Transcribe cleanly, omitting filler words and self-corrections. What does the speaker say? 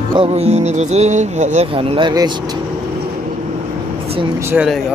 अब यहाँनिर चाहिँ खाजा खानुलाई रेस्ट एकछिन बिसाइरहेको।